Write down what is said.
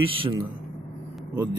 Очищена. От.